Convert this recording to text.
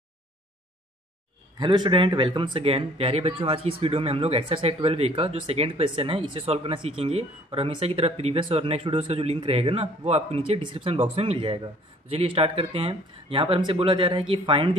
Hello student, welcome again. प्यारे बच्चों, आज की इस वीडियो में हम लोग एक्सरसाइज 12A का जो सेकंड क्वेश्चन है इसे सॉल्व करना सीखेंगे। और हमेशा की तरह प्रीवियस और नेक्स्ट वीडियोस का जो लिंक रहेगा ना वो आपको नीचे डिस्क्रिप्शन बॉक्स में मिल जाएगा। तो चलिए स्टार्ट करते हैं। यहाँ पर हमसे बोला जा रहा है कि फाइंड।